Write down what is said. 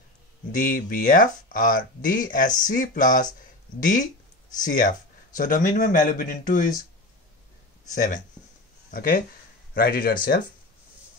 DBF or DSC plus DCF. So the minimum value between 2 is 7. Okay, write it yourself.